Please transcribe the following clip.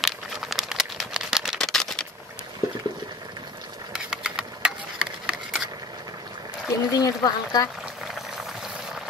ଏମିତି ᱧᱮᱞ হালকা।